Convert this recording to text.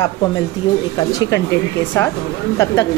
आपको मिलती हूँ एक अच्छे कंटेंट के साथ। तब तक।